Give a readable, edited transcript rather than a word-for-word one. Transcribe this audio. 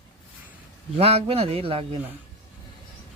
লাগবে না রে, লাগবে না।